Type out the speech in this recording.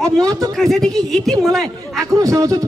अब महत्त्वाकांक्षादेखि यति मलाई आक्रोश आउँछ।